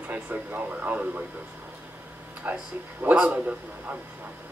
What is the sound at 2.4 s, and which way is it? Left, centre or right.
A man's voice, right.